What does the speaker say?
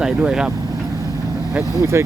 ส่ด้วยครับ ให้ผู้ช่วย